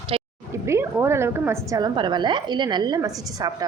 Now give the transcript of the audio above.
இப்படி ஓரளவுக்கு மசித்தாலும் பரவாயில்ல, இல்லை நல்லா மசித்து சாப்பிட்டா.